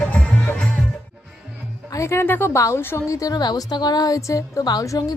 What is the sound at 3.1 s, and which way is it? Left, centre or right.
Speech, left.